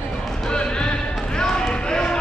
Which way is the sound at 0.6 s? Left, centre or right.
Left.